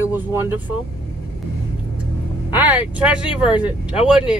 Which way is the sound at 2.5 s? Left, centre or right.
Centre.